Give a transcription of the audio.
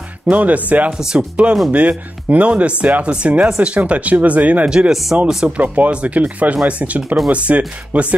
não der certo, se o plano B não der certo, se nessas tentativas aí na direção do seu propósito, aquilo que faz mais sentido para você, você